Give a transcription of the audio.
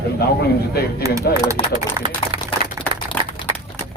ನಾವುಗಳು ನಿಮ್ಮ ಜೊತೆ ಇರ್ತೀವಿ ಅಂತ ಹೇಳಕ್ ಇಷ್ಟಪಡ್ತೀನಿ.